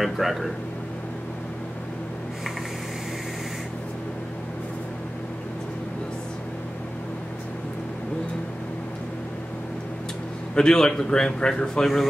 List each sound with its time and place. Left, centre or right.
0.0 s speech: centre
10.5 s a man's voice: centre